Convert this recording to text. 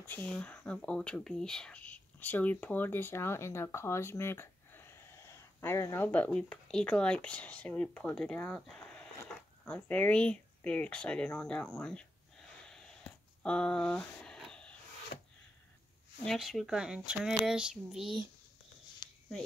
Team of Ultra Beast. So we pulled this out in the Cosmic, I don't know, but we Eclipse, so we pulled it out. I'm very, very excited on that one. Next we got Eternatus V.